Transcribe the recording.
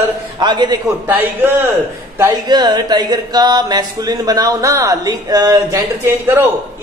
आगे देखो tiger, tiger, tiger का मैस्कुलिन बनाओ ना, जेंडर चेंज करो।